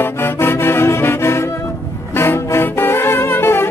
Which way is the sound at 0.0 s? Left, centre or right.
Left.